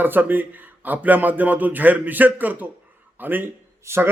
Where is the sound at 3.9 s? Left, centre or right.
Right.